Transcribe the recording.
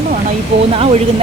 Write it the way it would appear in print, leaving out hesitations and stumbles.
ആണോ ഈ പോകുന്ന ആ ഒഴുകുന്ന?